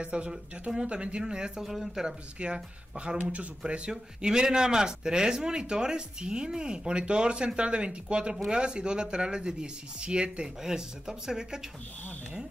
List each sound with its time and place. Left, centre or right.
0.0 s speech: right
2.3 s speech: right